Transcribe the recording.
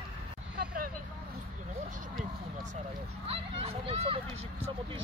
Pusti, ne moraš ići primi puno, Sara, još. Samo diži.